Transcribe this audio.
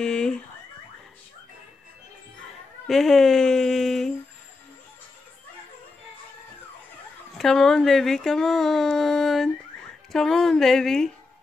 Yay! Come on, baby, come on. Come on, baby.